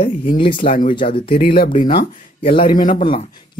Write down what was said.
English language அது தெரியல அப்படின்னா எல்லாருமே என்ன பண்ணலாம்?